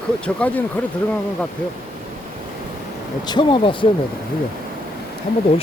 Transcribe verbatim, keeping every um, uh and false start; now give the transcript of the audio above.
그, 저까지는 걸어 들어간 것 같아요. 어, 처음 와봤어요, 나도. 이거. 한 번도.